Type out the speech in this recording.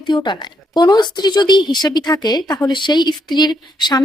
দ্বিতীয়টা নাই। কোনো স্ত্রী যদি হিসেবি থাকে তাহলে সেই স্ত্রীর স্বামী।